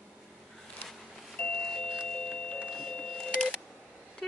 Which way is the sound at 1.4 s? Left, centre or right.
Left.